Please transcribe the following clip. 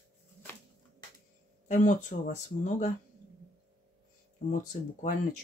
Эмоций у вас много. Эмоции буквально.